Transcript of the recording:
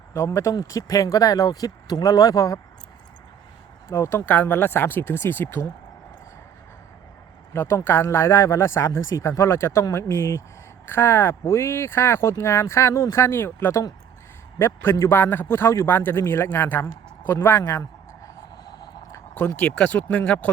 เราไม่ต้องคิดแพงก็ได้เราคิดถุงละ100พอครับ เราต้องการวันละ30-40ถุง เราต้องการรายได้วันละ3-4 พันเพราะเราจะต้องมีค่าปุ๋ยค่าคนงานค่านู่นค่านี่เราต้องแบบเพิ่นอยู่บ้านนะครับ ผู้เฒ่าอยู่บ้านจะได้มีงานทำคนว่างงาน คนเก็บกระสุดหนึ่งครับคน